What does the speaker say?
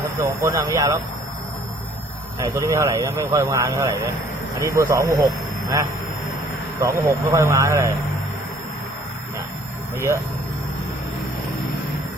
สองคนนะไม่ยากหรอก ไอ้ตัวนี้ไม่เท่าไหร่นะไม่ค่อยมาไม่เท่าไหร่นะอันนี้เบอร์2กับ6นะ2กับ6ไม่ค่อยมาเท่าไหร่ เนี่ยไม่เยอะ